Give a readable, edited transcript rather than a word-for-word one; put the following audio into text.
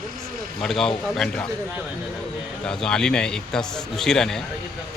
मडगाव बांद्रा. तर अजून आली नाही, एक तास उशिराने आहे.